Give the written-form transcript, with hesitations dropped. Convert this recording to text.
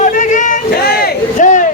జై.